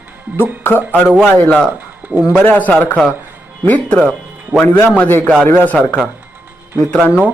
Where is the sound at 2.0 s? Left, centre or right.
Right.